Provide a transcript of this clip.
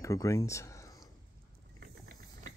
Microgreens.